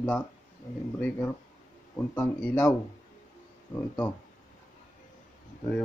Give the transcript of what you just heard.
Block, galing breaker, puntang ilaw. So ito. Ito.